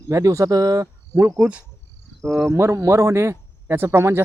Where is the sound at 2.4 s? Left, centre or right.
Right.